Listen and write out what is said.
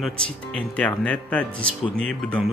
Notre site internet disponible dans